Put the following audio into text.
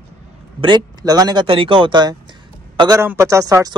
Break लगाने का तरीका होता है, अगर हम 50-60, 100।